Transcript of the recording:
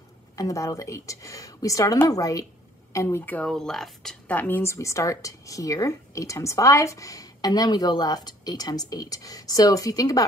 And the Battle of the Eight. We start on the right and we go left. That means we start here, 8 times 5, and then we go left, 8 times 8. So if you think about